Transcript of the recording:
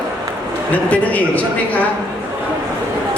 นั่นเป็นนางเอกใช่ไหมคะ